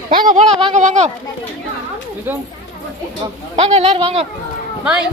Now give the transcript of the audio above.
வாங்க போலாம், வாங்க வாங்க வாங்க, எல்லாரும் வாங்க.